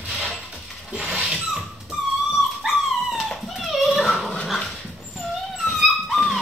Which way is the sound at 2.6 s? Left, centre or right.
Centre.